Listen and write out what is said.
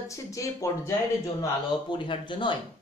যে পর্যায়ের জন্য আলো অপরিহার্য নয়।